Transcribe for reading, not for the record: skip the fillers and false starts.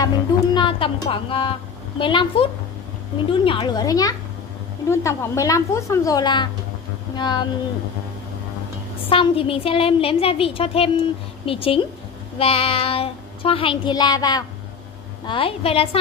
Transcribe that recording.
Mình đun tầm khoảng 15 phút. Mình đun nhỏ lửa thôi nhá. Mình đun tầm khoảng 15 phút xong rồi là xong thì mình sẽ nêm nếm gia vị, cho thêm mì chính và cho hành thì là vào. Đấy, vậy là xong.